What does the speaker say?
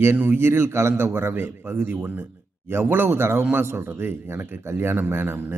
என் உயிரில் கலந்த உறவே பகுதி 1. எவ்வளவு தடவமா சொல்கிறது எனக்கு கல்யாணம் வேணாம்னு.